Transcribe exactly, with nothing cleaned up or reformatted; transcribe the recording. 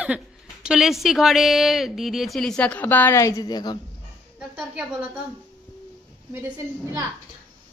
চলে এসেছি ঘরে, দিয়ে দিয়েছি লিসা খাবার। আর এই যে দেখো। डॉक्टर क्या बोला था? मेडिसिन मिला?